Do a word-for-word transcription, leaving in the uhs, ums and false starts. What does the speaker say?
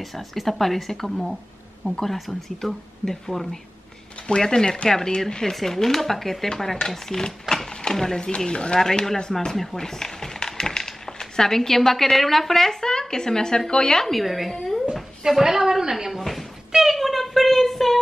Esta parece como un corazoncito deforme. Voy a tener que abrir el segundo paquete para que así, como les dije yo, agarre yo las más mejores. ¿Saben quién va a querer una fresa? Que se me acercó ya, mi bebé. Te voy a lavar una, mi amor. ¡Tengo una fresa!